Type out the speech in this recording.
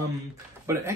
But it